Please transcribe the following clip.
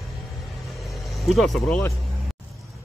Куда собралась?